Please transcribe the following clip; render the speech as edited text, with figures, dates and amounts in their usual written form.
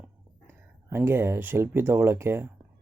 ಹಂಗೆ ಸೆಲ್ಫಿ ತಗೊಳ್ಳೋಕ್ಕೆ.